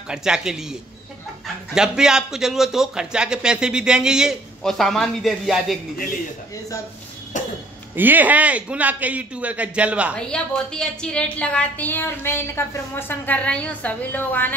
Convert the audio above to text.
खर्चा के लिए। जब भी आपको जरूरत हो खर्चा के पैसे भी देंगे ये, और सामान भी दे दिया, देख लीजिए। ये है गुना के यूट्यूबर का जलवा। भैया बहुत ही अच्छी रेट लगाती हैं और मैं इनका प्रमोशन कर रही हूँ, सभी लोग आना।